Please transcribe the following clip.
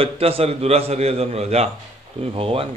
অত্যাচাৰী দুৰাচাৰী এজন ৰজা, তুমি ভগৱান।